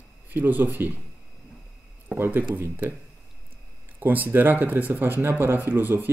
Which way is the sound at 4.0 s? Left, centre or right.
Right.